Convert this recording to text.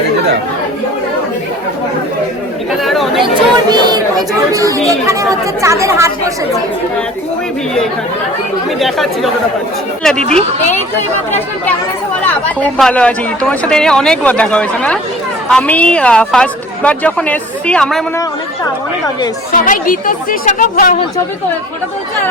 এখানে আরো অনেক প্রচুর ভিড়, প্রচুর ভিড়। এখানে হচ্ছে চাঁদের হাট বসেছে। হ্যাঁ, খুবই ভিড় এখানে। আমি দেখাচ্ছি যতটা পারছি। দিদি। এই তো এইমাত্র আসলাম, কেমন আছো বলো আবার? খুব ভালো আছি। তোমার সাথে অনেকবার দেখা হয়েছে না? আমি ফার্স্ট বার যখন এসেছি, আমরা মনে হয় অনেকটা অনেক আগে এসেছি। সবাই গীতশ্রীর সঙ্গে ছবি ফটো তুলছে।